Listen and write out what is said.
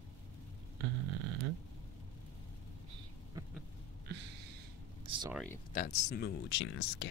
Sorry if that smooching scared.